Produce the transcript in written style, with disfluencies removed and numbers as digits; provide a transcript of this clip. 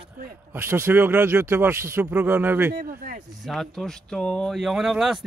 A što se vi ograđujete, vaša supruga, ne vi? Nema veze. Zato što je ona vlasnik.